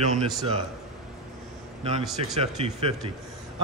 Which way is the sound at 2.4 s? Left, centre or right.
Centre.